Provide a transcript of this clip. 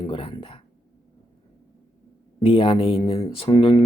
거란다. 네 안에 있는 성령님.